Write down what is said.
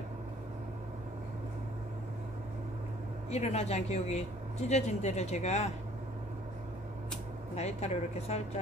일어나지 않게 여기 찢어진 데를 제가 라이터로 이렇게 살짝.